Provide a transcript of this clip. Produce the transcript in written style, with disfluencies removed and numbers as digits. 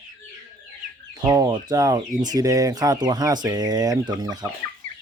พ่อเจ้าอินทรีแดงค่าตัว500,000ตัวนี้นะครับ